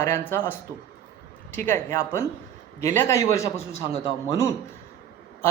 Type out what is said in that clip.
वाऱ्यांचा असतो. ठीक आहे, हे आपण गेल्या काही वर्षापासून सांगत आहोत. म्हणून.